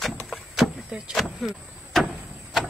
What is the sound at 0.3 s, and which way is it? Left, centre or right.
Vehicle, centre.